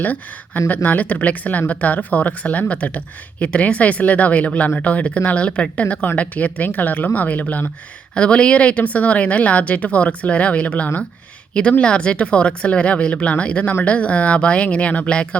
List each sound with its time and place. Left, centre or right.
0.0 s speech: left
8.1 s speech: left